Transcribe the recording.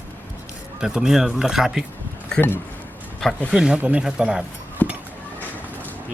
แต่ตอนนี้ราคาพริกขึ้น ผักก็ขึ้นครับตอนนี้ครับตลาด